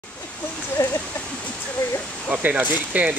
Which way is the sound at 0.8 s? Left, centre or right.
Left.